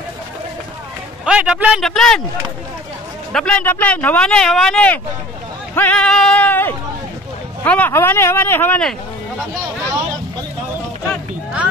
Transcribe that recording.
Oy, daplan, daplan! Daplan, daplan! Hawane, hawane! Hoy, hoy, hoy! Hawane, hawane, hawane!